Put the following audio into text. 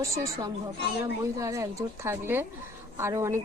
অবশ্যই সম্ভব। আমরা মহিলারা একজোট থাকলে আরও অনেক।